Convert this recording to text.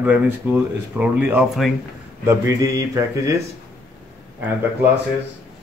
Driving School is proudly offering the BDE packages and the classes.